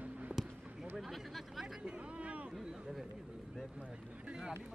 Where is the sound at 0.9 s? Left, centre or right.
Centre.